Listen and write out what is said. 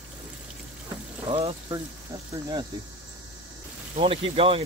Oh, that's pretty nasty. You want to keep going.